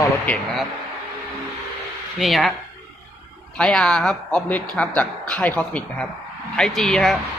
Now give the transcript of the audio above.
รถเก่งนะครับ นี่ฮะ Type R ครับออฟลิกครับจากค่ายคอสมิกนะครับ Type G ฮะ